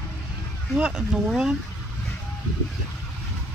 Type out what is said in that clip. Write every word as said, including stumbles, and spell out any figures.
What in the world?